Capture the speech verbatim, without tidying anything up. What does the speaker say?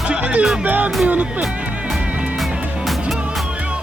Videoyu beğenmeyi unutmayın.